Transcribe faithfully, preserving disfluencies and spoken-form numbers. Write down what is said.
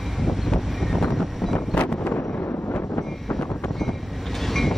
(no speech)